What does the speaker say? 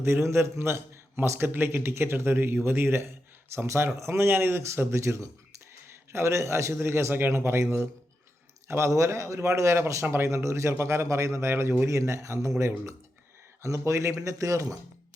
തിരുവനന്തപുരത്ത് നിന്ന് മസ്കറ്റിലേക്ക് ടിക്കറ്റ് എടുത്ത ഒരു യുവതിയുടെ സംസാരം അന്ന് ഞാനിത് ശ്രദ്ധിച്ചിരുന്നു. പക്ഷെ അവർ ആശുപത്രി കേസൊക്കെയാണ് പറയുന്നത്. അപ്പോൾ അതുപോലെ ഒരുപാട് പേരെ പ്രശ്നം പറയുന്നുണ്ട്. ഒരു ചെറുപ്പക്കാരൻ പറയുന്നുണ്ട് അയാളുടെ ജോലി തന്നെ അന്നും കൂടെ ഉള്ളു, അന്ന് പോയില്ലേ പിന്നെ തീർന്നു.